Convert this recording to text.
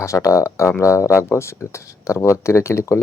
ভাষাটা আমরা রাখবো। তারপর তীরে ক্লিক করলে।